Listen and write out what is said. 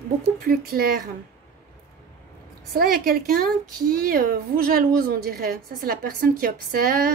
Beaucoup plus clair. Cela, il y a quelqu'un qui vous jalouse, on dirait. Ça, c'est la personne qui observe.